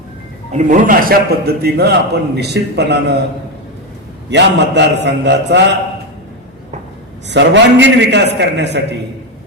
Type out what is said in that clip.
आणि म्हणून अशा पद्धतीनं आपण निश्चितपणानं या मतदारसंघाचा सर्वांगीण विकास करण्यासाठी.